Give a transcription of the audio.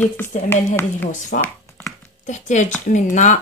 استعمال هذه الوصفة تحتاج منا.